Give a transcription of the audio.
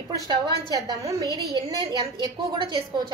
ఇప్పుడు stove on చేద్దాము. మీరు ఎక్కువ కూడా చేసుకోవచ్చు.